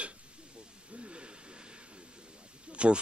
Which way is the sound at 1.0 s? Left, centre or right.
Right.